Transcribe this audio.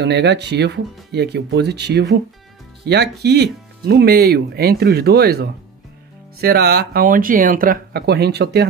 O negativo e aqui o positivo. E aqui no meio, entre os dois, ó, será aonde entra a corrente alternada.